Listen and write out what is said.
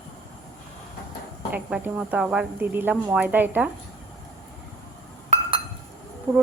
এক বাটি মতো আবার দিয়ে দিলাম ময়দা। এটা পুরো।